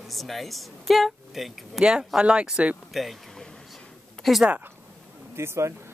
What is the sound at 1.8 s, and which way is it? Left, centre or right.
Speech, centre.